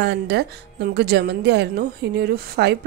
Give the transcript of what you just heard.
Plant നമുക്ക് ജമന്തി ആയിരുന്നു. ഇനി ഒരു 5.